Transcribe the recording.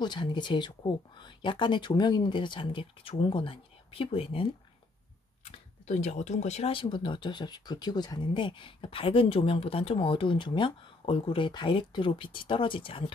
자는 게 제일 좋고 약간의 조명 있는 데서 자는 게 그렇게 좋은 건 아니래요. 피부에는. 또 이제 어두운 거 싫어하신 분들 어쩔 수 없이 불 켜고 자는데 밝은 조명보단 좀 어두운 조명, 얼굴에 다이렉트로 빛이 떨어지지 않도록.